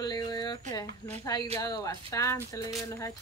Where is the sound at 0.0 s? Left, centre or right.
Centre.